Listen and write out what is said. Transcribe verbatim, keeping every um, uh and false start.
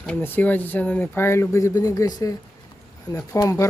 અને શિવાજી સેનાની ફાઇલો બધી બની ગઈ છે અને ફોર્મ ભર.